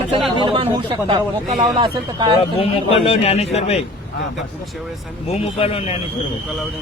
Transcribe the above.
अडचणी निर्माण होऊ शकतात. मोका लावला असेल तर काय अडचणी? बूम उपालो ज्ञानेश्वर भाई. त्या पुढच्या वेळेस आम्ही बूम उपालो ज्ञानेश्वर भाई. मोका लावण्या.